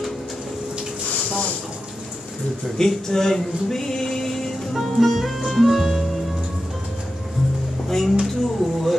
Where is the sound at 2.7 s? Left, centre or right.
Centre.